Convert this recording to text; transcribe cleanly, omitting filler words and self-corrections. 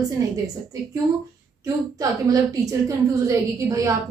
से नहीं दे सकते। क्यों? क्यों? ताकि मतलब टीचर कंफ्यूज हो जाएगी कि भाई आप।